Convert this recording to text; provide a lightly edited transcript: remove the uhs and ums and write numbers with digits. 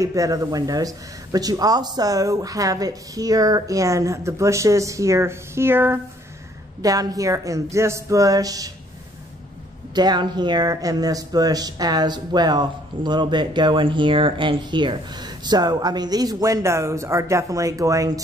Bit of the windows, but you also have it here in the bushes here, here, down here in this bush, down here in this bush as well. A little bit going here and here. So, I mean, these windows are definitely going